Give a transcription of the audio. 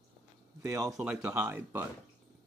They also like to hide, but.